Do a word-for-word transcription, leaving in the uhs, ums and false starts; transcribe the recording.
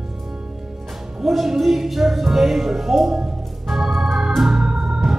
I want you to leave church today with hope.